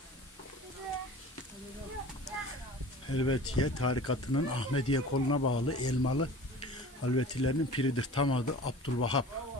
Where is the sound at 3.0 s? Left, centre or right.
Left.